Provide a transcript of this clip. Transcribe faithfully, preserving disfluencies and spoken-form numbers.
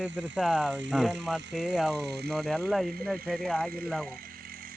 ಇದ್ರು ಸಹ ಏನ್ ಮಾಡ್ತಿ ಅವು ನೋಡಿ, ಎಲ್ಲ ಇನ್ನೂ ಸರಿ ಆಗಿಲ್ಲ ಅವು.